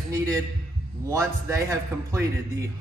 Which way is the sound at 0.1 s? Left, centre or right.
Centre.